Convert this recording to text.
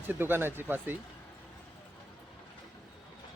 দোকান আছে পাশেই।